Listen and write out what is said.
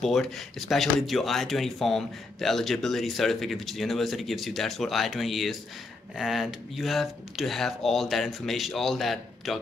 Especially your I-20 form, the eligibility certificate which the university gives you, that's what I-20 is. And you have to have all that information, all that.